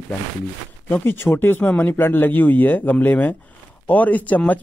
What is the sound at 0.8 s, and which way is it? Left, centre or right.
Speech, left.